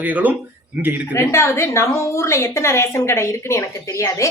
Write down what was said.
வகைகளும் இங்க இருக்குது. ரெண்டாவது, நம்ம ஊர்ல எத்தனை ரேஷன் கடை இருக்குன்னு எனக்கு தெரியாது.